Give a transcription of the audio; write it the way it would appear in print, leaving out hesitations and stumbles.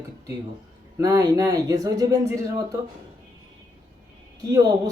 করতে হইব। নাই নাই গেছে ওই যে বেনজিরের মতো কি অবস্থা।